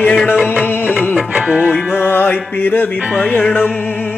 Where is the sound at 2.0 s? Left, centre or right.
Left.